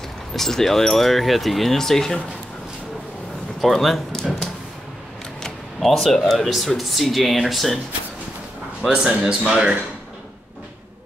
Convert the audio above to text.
This is the elevator here at the Union Station in Portland. Also, Otis with CJ Anderson. Listen, this motor.